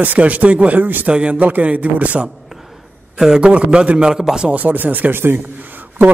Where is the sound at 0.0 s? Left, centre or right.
Right.